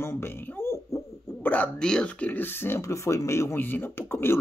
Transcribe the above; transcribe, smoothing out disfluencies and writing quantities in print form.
Bem. O Bradesco, ele sempre foi meio ruinzinho, um pouco meio.